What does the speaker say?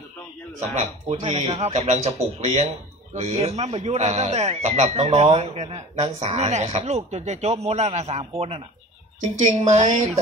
สำหรับผู้ที่กำลังจะปลูกเลี้ยง หรือ มันมาอยู่ได้ตั้งแต่ สำหรับน้องๆนักศึกษา นี่แหละ อย่างเงี้ยครับ ลูกจนจะจบหมดแล้วนะสามคนนั่นน่ะ จริงๆไหม